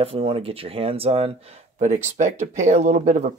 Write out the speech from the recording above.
Definitely want to get your hands on, but expect to pay a little bit of a